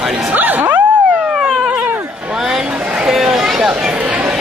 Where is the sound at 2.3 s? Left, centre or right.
Centre.